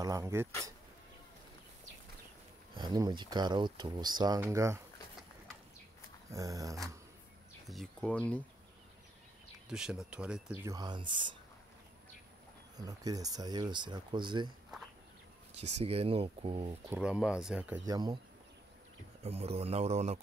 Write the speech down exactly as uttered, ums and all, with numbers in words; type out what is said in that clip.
Rangete. Aha ni mu gikari aho tubusanga igikoni, dushe na tuwarete byo hanze. Urabona ko iresitaye yose irakoze, igisigaye ni ukukurura amazi hakajyamo umuriro, nawe urabona ko.